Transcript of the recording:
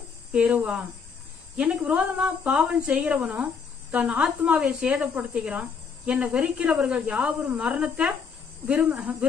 பெறுவான். எனக்கு விரோதமா பாவம் செய்கிறவனும் தன் ஆத்மாவை சேதப்படுத்துகிறான். என்னை வெறுக்கிறவர்கள் யாவரும் மரணத்தை.